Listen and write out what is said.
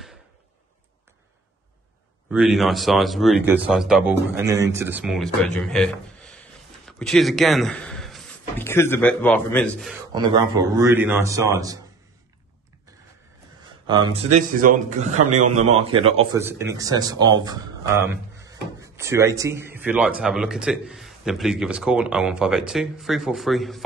Really nice size, really good size double, and then into the smallest bedroom here, which is again, because the bathroom is on the ground floor, really nice size. So this is currently on the market. It offers in excess of 280. If you'd like to have a look at it, then please give us a call on 01582 343.